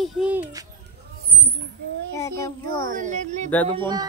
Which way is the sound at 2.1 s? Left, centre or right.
Centre.